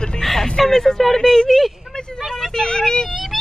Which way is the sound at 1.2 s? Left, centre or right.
Left.